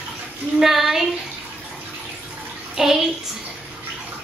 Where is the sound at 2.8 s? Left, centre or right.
Centre.